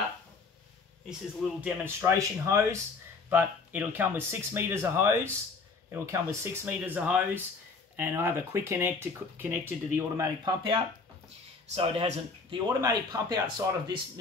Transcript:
This is a little demonstration hose, but it'll come with 6 meters of hose. It'll come with 6 meters of hose, and I have a quick connect connected to the automatic pump out. So it has the automatic pump out side of this.